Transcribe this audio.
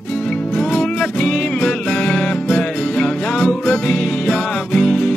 Kuna kimele pe ya ya ure bi ya wi.